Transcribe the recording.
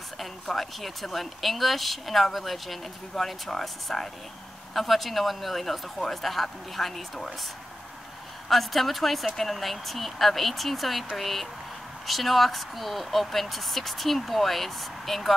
And brought here to learn English and our religion and to be brought into our society. Unfortunately, no one really knows the horrors that happened behind these doors. On September 22nd of 1873, Shuqualak School opened to 16 boys in